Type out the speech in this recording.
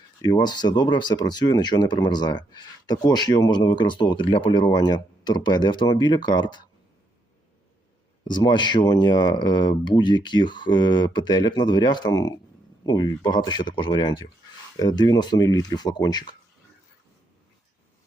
І у вас все добре, все працює, нічого не примерзає. Також його можна використовувати для полірування торпеди автомобіля, карт, змащування будь-яких петельок на дверях, там, ну і багато ще також варіантів. 90 мл флакончик.